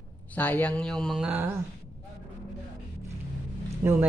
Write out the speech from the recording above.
Sayang yung mga numero.